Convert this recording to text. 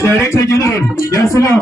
Director General. Ya salam.